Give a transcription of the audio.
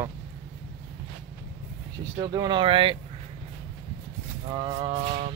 She's still doing all right.